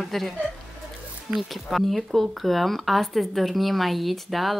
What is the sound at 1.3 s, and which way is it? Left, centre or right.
Speech, centre.